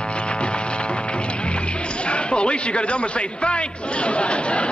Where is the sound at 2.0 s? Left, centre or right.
Left.